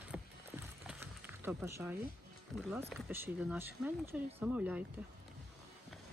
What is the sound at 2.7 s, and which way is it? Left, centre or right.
Speech, centre.